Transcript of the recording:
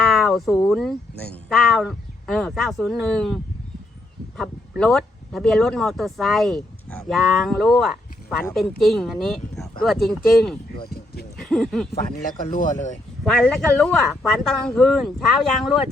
90 1 9 เออ901ทะเบียนรถมอเตอร์ไซค์ ครับ ยางรั่ว ฝันเป็นจริงอันนี้ ครับ รั่วจริง รั่วจริงๆ ฝันแล้วก็รั่วเลย ๆ ฝันแล้วก็รั่ว ฝันตอนกลางคืน เช้ายางรั่ว